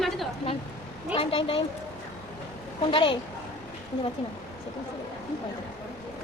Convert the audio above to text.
Time, time, time. কোনটা রে? শুনতে পাচ্ছি না।